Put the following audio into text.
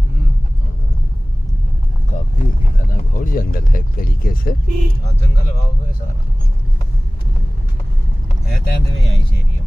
काफी घना घोर जंगल है एक तरीके से। हाँ, जंगल भाव है सारा। है तेंदुए यहीं से एरिया।